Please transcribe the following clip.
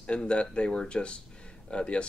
And that they were just, the